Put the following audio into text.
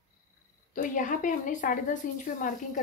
तो यहाँ पे हमने 10.5 इंच पे मार्किंग कर।